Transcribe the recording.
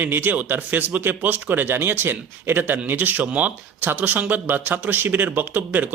নিজেও তার ফেসবুকে পোস্ট করে জানিয়েছেন, এটা তার নিজস্ব মত, ছাত্র সংবাদ বা ছাত্র শিবিরের বক্তব্যের।